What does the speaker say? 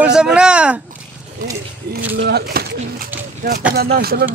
Bulsa mo na. Tanan sulod.